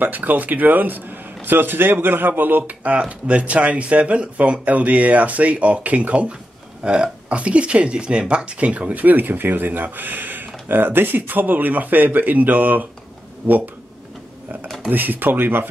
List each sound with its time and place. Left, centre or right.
0.0 s speech: right
14.9 s speech: right